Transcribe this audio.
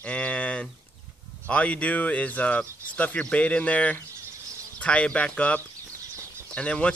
And all you do is stuff your bait in there, tie it back up, and then once